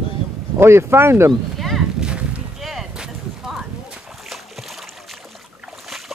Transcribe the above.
Oh, you found them? Yeah, we did. This is fun.